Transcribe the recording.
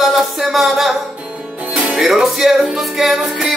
La semana, pero lo cierto es que no escribo.